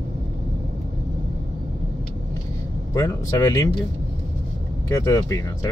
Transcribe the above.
Bueno, se ve limpio. ¿Qué ustedes opinan? ¿Se